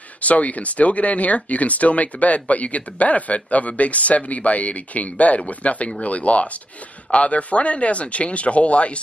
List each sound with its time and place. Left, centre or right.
0.2 s speech: left